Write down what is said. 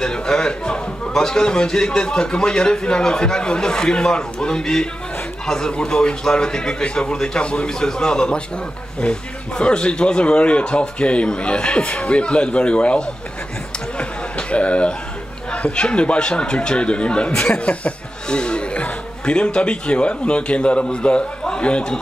Evet. Başkanım, öncelikle takıma yarı final ve final yolunda prim var mı? Bunun bir hazır burada oyuncular ve teknik direktör buradayken bunun bir sözünü alalım. Başkana bak. First, it was a very tough game. Yeah. We played very well. Şimdi baştan Türkçe'ye döneyim ben. Prim tabii ki var. Bunu kendi aramızda yönetim